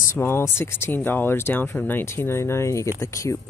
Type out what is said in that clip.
Small, $16, down from $19.99. You get the cute